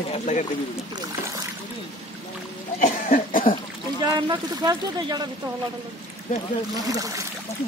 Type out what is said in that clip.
এই।